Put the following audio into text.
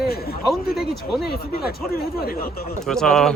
바운드 되기 전에 수비가 처리를 해줘야 되거든. 도착.